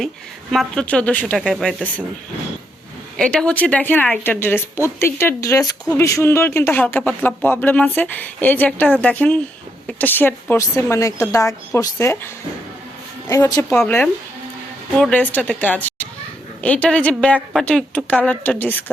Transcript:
মাত্র 1400 টাকায় পাইতেছেন। এটা হচ্ছে দেখেন আরেকটা ড্রেস। প্রত্যেকটা ড্রেস খুবই সুন্দর, কিন্তু হালকা পাতলা প্রবলেম আছে। এই যে একটা দেখেন, একটা শেড পড়ছে, মানে একটা দাগ পড়ছে, এই হচ্ছে প্রবলেম। পুরো ড্রেসটাতে কাজ। এইটার এই যে ব্যাক পার্টে একটু কালারটা ডিসকালার।